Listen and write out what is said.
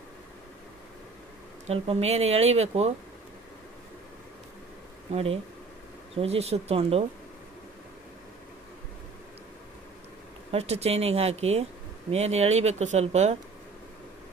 ಸ್ವಲ್ಪ ಮೇಲೆ ಎಳಿಬೇಕು ನೋಡಿ. ಸೂಜಿ ಸುತ್ತಕೊಂಡು ಫಸ್ಟ್ ಚೈನಿಗೆ ಹಾಕಿ ಮೇಲೆ ಎಳಿಬೇಕು ಸ್ವಲ್ಪ.